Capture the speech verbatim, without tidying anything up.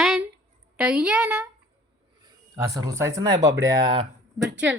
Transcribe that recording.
टॉगी ना. असं रुसायचं नाही बाबड्या. बरं चल.